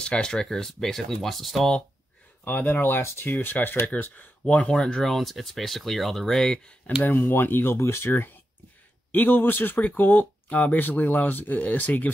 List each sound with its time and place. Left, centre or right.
0.0 s speech: centre
2.4 s speech: left
4.7 s speech: centre
7.0 s speech: left